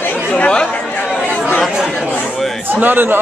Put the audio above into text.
The what? It's not an